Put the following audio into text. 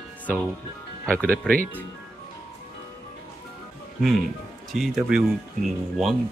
So how could I play it? TW1.